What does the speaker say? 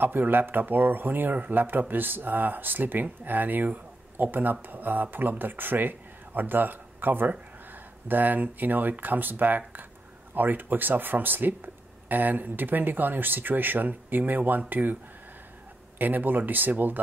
Up your laptop, or when your laptop is sleeping and you open up, pull up the tray or the cover, then it comes back or it wakes up from sleep, and depending on your situation, you may want to enable or disable.